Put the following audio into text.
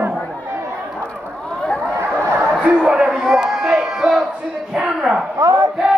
Do whatever you want. Make love to the camera. Okay?